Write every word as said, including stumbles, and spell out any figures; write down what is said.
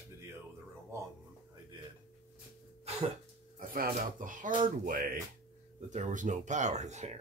Video, the real long one I did, I found out the hard way that there was no power there.